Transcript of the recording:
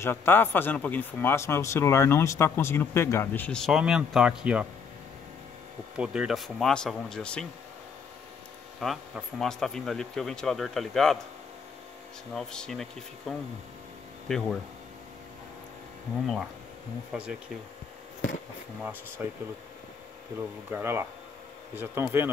Já tá fazendo um pouquinho de fumaça, mas o celular não está conseguindo pegar. Deixa eu só aumentar aqui, ó, o poder da fumaça, vamos dizer assim. Tá? A fumaça tá vindo ali porque o ventilador tá ligado. Senão a oficina aqui fica um terror. Vamos lá. Vamos fazer aqui a fumaça sair pelo lugar. Olha lá. Vocês já estão vendo?